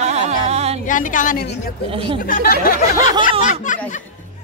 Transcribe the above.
Yang dikangenin. Giginya kuning.